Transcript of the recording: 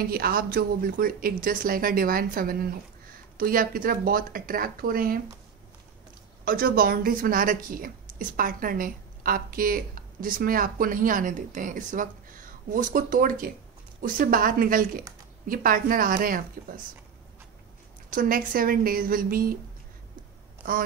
कि आप जो हो बिल्कुल एक just like a divine feminine हो, तो ये आपकी तरफ बहुत अट्रैक्ट हो रहे हैं। और जो बाउंड्रीज बना रखी है इस पार्टनर ने आपके, जिसमें आपको नहीं आने देते हैं इस वक्त, वो उसको तोड़ के उससे बाहर निकल के ये पार्टनर आ रहे हैं आपके पास। So next 7 days will be।